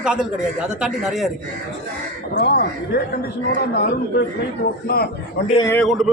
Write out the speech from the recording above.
காதல் கிடையாது, அதை தாண்டி நிறைய இருக்கு. அப்புறம் இதே கண்டிஷனோட அந்த அருண் போய் ஃப்ளைட் ஓட்டினா வண்டியை எங்கேயோ கொண்டு போய்.